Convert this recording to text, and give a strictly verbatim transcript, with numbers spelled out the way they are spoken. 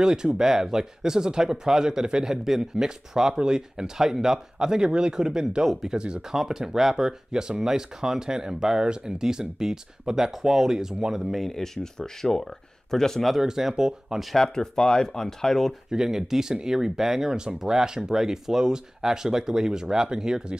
Really too bad. Like, this is a type of project that if it had been mixed properly and tightened up, I think it really could have been dope because he's a competent rapper, he got some nice content and bars and decent beats, but that quality is one of the main issues for sure. For just another example, on Chapter five, Untitled, you're getting a decent eerie banger and some brash and braggy flows. I actually like the way he was rapping here because he